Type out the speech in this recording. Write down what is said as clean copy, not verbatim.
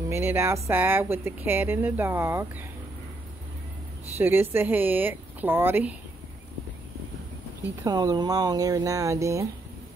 Minute outside with the cat and the dog. Sugar's ahead, Claudie. He comes along every now and then.